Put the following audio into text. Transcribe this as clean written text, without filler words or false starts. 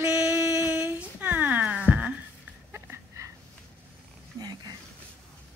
เนี่ยค่ะ